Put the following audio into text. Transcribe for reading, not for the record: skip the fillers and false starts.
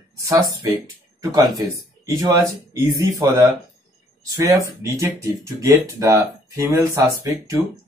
Suspect to confess. It was easy for the suave detective to get the female suspect to